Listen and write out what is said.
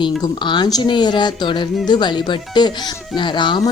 நீங்கும். ஆஞ்சநேயரை தொடர்ந்து வழிபட்டு ராம.